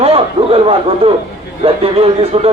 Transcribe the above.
నూకలు మాకొద్దు, గట్టి బియ్యం తీసుకుంటాం.